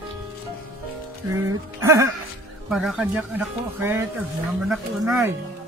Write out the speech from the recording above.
Para kaniak, anakko, ket agyamanak unay.